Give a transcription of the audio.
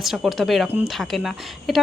করতে হবে এরকম থাকে না। এটা।